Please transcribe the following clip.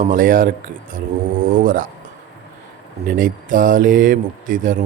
மலையாருக்கு அரோகரா. நினைத்தாலே முக்தி தரும்.